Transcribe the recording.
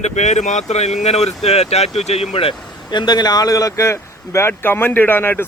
പേര് മാത്രം ഇങ്ങനെ ഒരു ടാറ്റു ചെയ്യുമ്പോഴേ എന്തെങ്കിലും ആളുകളൊക്കെ ബാഡ് കമന്റ് ഇടാനായിട്ട്.